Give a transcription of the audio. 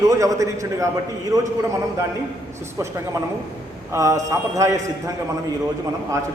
రోజు అవతరించిండు కాబట్టి ఈరోజు కూడా మనం దాన్ని సుస్పష్టంగా మనము సాంప్రదాయ సిద్ధంగా మనం ఈరోజు మనం.